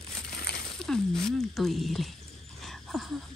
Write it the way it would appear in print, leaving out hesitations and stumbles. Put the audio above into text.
ตุยเลย